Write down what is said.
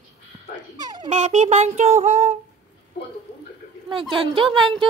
मैं भी मंजू हूँ, मैं चंचू मंजू।